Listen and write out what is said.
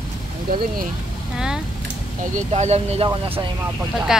Ang galing eh. Ha? Nakikita alam nila kung nasaan yung mga pagkain.